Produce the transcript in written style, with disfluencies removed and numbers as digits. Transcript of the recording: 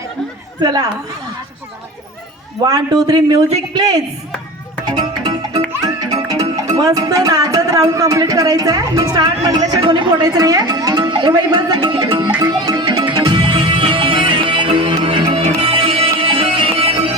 चला, 1 2 3, music please. मस्त नाचत राऊंड कंप्लीट करायचं आहे. मी स्टार्ट म्हटल्याशिवाय कोणी फोडायचं नाहीये. ए बाई, बस जा तिकडे.